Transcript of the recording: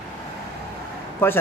เพราะฉะ